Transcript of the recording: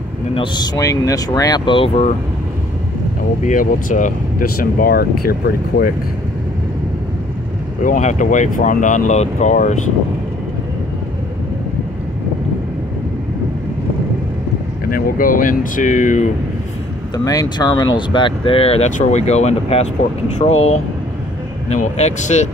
And then they'll swing this ramp over and we'll be able to disembark here pretty quick. We won't have to wait for them to unload cars. And then we'll go into the main terminals back there. That's where we go into passport control. And then we'll exit.